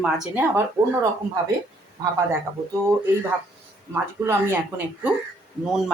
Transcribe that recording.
মাছ এনে আবার অন্য রকমভাবে ভাপা দেখাবো। তো এই মাছগুলো আমি এখন একটু নুন।